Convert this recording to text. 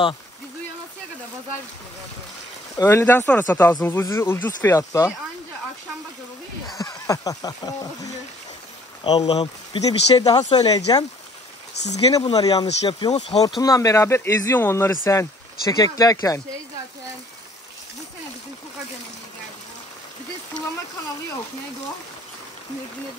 Biz uyanasıya kadar pazar bitiyor zaten. Öğleden sonra satarsınız ucuz, ucuz fiyatta. Anca akşam pazar oluyor ya. O olabilir. Allah'ım. Bir de bir şey daha söyleyeceğim. Siz gene bunları yanlış yapıyorsunuz. Hortumla beraber eziyorsun onları sen. Çekeklerken. Şey zaten bu sene bizim çok acemiliği geldi bu. Bir de sulama kanalı yok. Neydi o? Ne?